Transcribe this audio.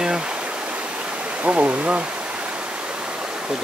Оба луна.